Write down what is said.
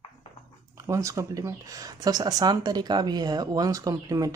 Ones complement सबसे आसान तरीका भी है वंस कॉम्प्लीमेंट।